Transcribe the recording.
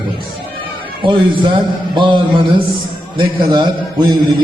O yüzden bağırmanız ne kadar bu evliliği